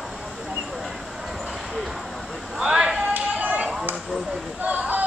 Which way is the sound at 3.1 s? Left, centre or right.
Right.